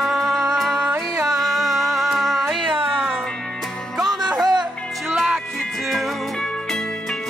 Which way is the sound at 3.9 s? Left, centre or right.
Centre.